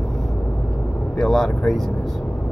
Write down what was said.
Be a lot of craziness.